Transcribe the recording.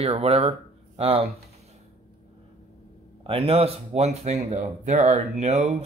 Or whatever. I noticed one thing though. There are no